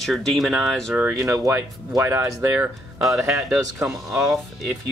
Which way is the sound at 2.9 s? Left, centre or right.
Centre.